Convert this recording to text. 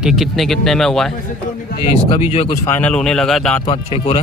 कि कितने कितने में हुआ है। इसका भी जो है कुछ फाइनल होने लगा है, दांत वांत चेक हो रहे हैं।